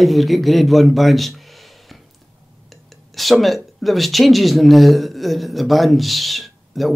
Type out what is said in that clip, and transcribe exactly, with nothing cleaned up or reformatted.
Grade one bands. Some there was changes in the, the, the bands that.